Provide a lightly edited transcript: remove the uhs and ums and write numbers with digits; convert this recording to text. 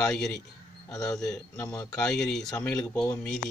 காய்கறி, அதாவது நம்ம காய்கறி சமையலுக்கு போக மீதி.